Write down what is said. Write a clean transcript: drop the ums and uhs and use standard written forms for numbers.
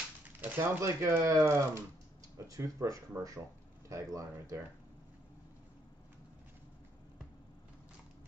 That sounds like a toothbrush commercial tagline right there.